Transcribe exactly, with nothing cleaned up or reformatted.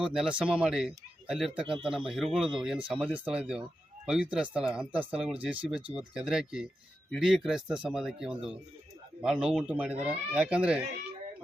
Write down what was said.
ನೆಲಸಮ ಮಾಡಿ ಅಲ್ಲಿರ್ತಕ್ಕಂಥ ನಮ್ಮ ಹಿರುಗಳದು ಏನು ಸಮಾಧಿ ಸ್ಥಳ ಇದೆಯೋ, ಪವಿತ್ರ ಸ್ಥಳ, ಅಂಥ ಸ್ಥಳಗಳು J C B ಹಚ್ಚಿ ಇವತ್ತು ಕೆದರಾಕಿ ಇಡೀ ಕ್ರೈಸ್ತ ಸಮಾಜಕ್ಕೆ ಒಂದು ಭಾಳ ನೋವು ಉಂಟು ಮಾಡಿದ್ದಾರೆ. ಯಾಕಂದರೆ.